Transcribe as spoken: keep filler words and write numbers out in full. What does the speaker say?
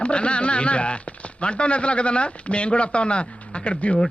అన్నా అన్నా అన్నా, వంట నేతలా కదన్నా, మేము కూడా వస్తామన్నా అక్కడ. బ్యూటీ.